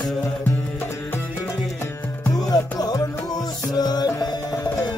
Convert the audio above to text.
Tura ṭṭehren wussan-iw.